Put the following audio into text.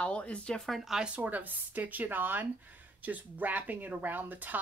Is different. I sort of stitch it on, just wrapping it around the top.